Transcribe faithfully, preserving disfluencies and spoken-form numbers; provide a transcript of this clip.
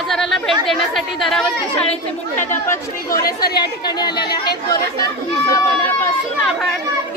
बाजाराला भेट देण्यासाठी दरावस्ती शाळेचे मुख्याध्यापक श्री गोरे सर या ठिकाणी आलेले आहेत. गोरे सर, तुमचं मनापासून आभार.